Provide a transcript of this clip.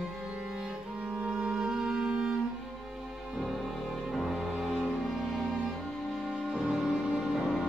(no speech)